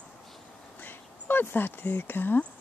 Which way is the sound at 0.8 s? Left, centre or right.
Left.